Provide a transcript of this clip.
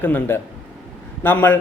ക്കുന്നുണ്ട്. നമ്മൾ.